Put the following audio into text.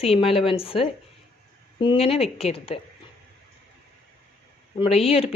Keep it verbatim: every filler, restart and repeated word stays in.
Seam allowance ഇങ്ങനെ വെക്കരുത്. നമ്മുടെ ഈ ഒരു.